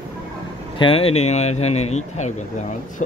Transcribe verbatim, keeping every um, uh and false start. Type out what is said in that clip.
天一零二千零一太鲁阁这样。